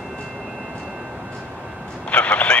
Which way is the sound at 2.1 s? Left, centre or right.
Left.